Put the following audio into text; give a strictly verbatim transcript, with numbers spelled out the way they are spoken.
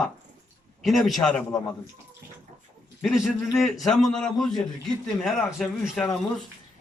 Yine bir çare bulamadım. Birisi dedi sen bunlara muz yedir. Gittim her akşam üç tane muz.